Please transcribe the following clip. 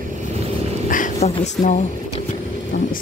Pang snow. Pang.